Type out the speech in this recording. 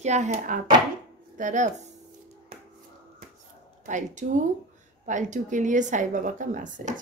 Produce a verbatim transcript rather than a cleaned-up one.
क्या है आपकी तरफ। Pile to, pile to के लिए साईं बाबा का मैसेज।